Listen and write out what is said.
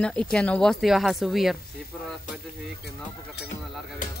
No, y que no vos te ibas a subir. Sí, pero después decidí que no, porque tengo una larga vida.